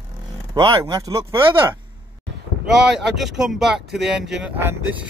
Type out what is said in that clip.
Right, we'll have to look further. Right, I've just come back to the engine and this is